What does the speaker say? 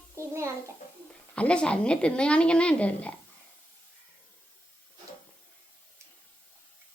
തിന്ന് കാണിക്കാം. അല്ല, ശരണ്യ തിന്ന് കാണിക്കണേ.